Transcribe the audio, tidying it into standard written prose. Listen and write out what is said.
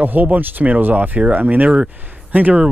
A whole bunch of tomatoes off here. I mean, I think they were